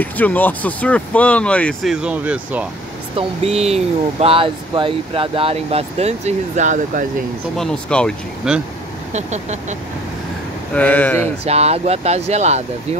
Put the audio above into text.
Vídeo nosso surfando aí, vocês vão ver só. Tombinho básico aí pra darem bastante risada com a gente. Tomando uns caldinhos, né? É, gente, a água tá gelada, viu?